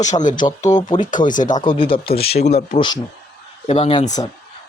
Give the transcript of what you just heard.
সালের যত পরীক্ষা হয়েছে ডাক অধিদপ্তরের সেগুলোর প্রশ্ন এবং অ্যান্সার।